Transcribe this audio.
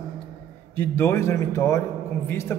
De dois dormitórios, com vista.